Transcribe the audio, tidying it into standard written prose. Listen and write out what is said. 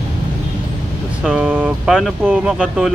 So, paano po makatulong?